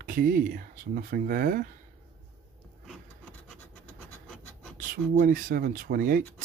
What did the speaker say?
Key, so nothing there. 27, 28.